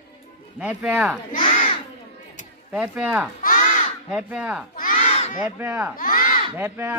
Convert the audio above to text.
Ne pea. Pe pea. Phe pea. Be pea. Dhe pea.